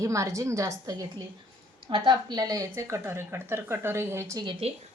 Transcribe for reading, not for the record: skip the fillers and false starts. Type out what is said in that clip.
ही margin जास्त घेतली. आता आपल्याला यायचं कटोरीकडे, तर कटोरी घ्यायची किती?